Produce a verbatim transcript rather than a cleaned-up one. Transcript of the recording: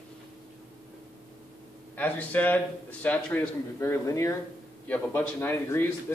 As we said, the saturated is going to be very linear. You have a bunch of ninety degrees. This